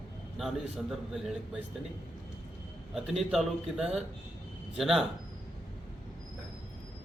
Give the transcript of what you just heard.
ನಾನು ಈ ಸಂದರ್ಭದಲ್ಲಿ ಹೇಳಕ್ಕೆ ಬಯಸ್ತೇನೆ. ಅಥಣಿ ತಾಲೂಕಿನ ಜನ.